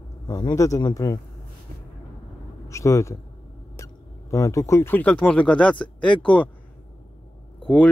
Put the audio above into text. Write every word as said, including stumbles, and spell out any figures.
А, ну вот это, например. Что это? Понятно. Тут хоть, хоть как-то можно догадаться. Эко.